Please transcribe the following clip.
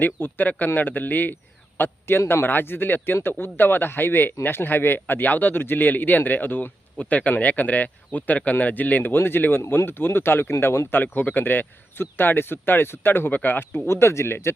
ಉತ್ತರ ಕನ್ನಡದಲ್ಲಿ ಅತ್ಯಂತ, ನಮ್ಮ ರಾಜ್ಯದಲ್ಲಿ ಅತ್ಯಂತ ಉದ್ದವಾದ highway, national highway ಅದು ಯಾವುದಾದ್ರೂ ಜಿಲ್ಲೆಯಲ್ಲಿ ಇದೆ ಅಂದರೆ ಅದು ಉತ್ತರ ಕನ್ನಡ. ಯಾಕಂದರೆ ಉತ್ತರ ಕನ್ನಡ ಜಿಲ್ಲೆಯಿಂದ ಒಂದು ಜಿಲ್ಲೆ ಒಂದು ತಾಲೂಕಿಂದ ಒಂದು ತಾಲೂಕಿಗೆ ಹೋಗಬೇಕಂದ್ರೆ ಸುತ್ತಾಡಿ ಸುತ್ತಾಡಿ ಸುತ್ತಾಡಿ ಹೋಗ್ಬೇಕು, ಅಷ್ಟು ಉದ್ದದ ಜಿಲ್ಲೆ.